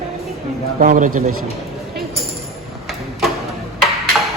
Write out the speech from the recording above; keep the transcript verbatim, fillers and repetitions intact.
Congratulation.